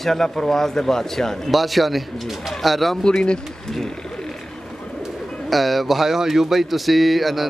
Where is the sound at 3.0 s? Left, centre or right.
Centre.